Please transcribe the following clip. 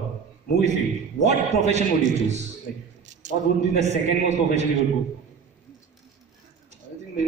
movie field, what profession would you choose? Like, what would be the second most profession you would go? I think.